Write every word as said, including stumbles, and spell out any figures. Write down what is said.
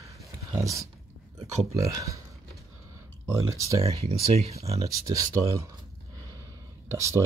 Has a couple of eyelets there, you can see, and it's this style, that style.